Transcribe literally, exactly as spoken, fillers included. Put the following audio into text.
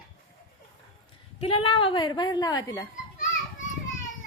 तिला लावा बाहेर, बाहेर लावा तिला.